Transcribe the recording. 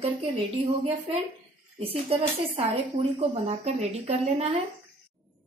करके रेडी हो गया फ्रेंड। इसी तरह से सारे पूरी को बनाकर रेडी कर लेना है।